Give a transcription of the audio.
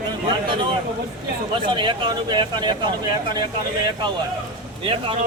251 રૂપિયા, 51, 51 રૂપિયા, 51, 51 રૂપિયા, 51, 51.